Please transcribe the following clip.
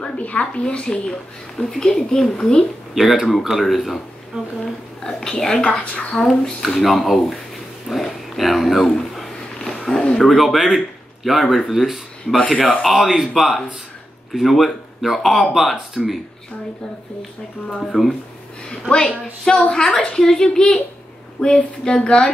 Gonna be happy as hell. But if you get a damn green. Yeah, I gotta tell me what color it is though. Okay. Okay, I got you, Holmes. Cause you know I'm old. What? And I don't know. Here we go, baby. Y'all ain't ready for this. I'm about to take out all these bots. Cause you know what? They're all bots to me. Charlie got a face like a model. You feel me? Wait, so how much kills you get with the gun?